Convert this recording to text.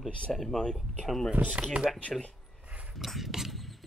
Probably setting my camera askew actually.